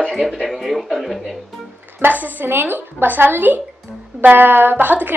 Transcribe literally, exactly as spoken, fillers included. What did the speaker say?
حاجات بتعمليهم قبل ما تنامي. بغسل سناني، بصلي، ب... بحط كريم.